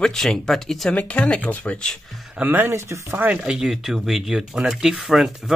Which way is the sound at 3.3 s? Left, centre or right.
Centre.